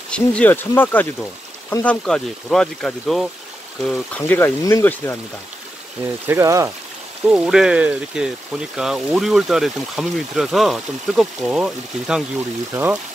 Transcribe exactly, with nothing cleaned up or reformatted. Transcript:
심지어 천마까지도, 산삼까지, 도라지까지도 그 관계가 있는 것이랍니다. 예, 제가 또 올해 이렇게 보니까 오, 유월 달에 좀 가뭄이 들어서 좀 뜨겁고 이렇게 이상기후로 인해서.